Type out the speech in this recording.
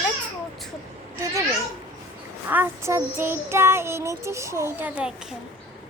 ছুটতে দেবে। আচ্ছা, যেটা এনেছি সেইটা দেখেন।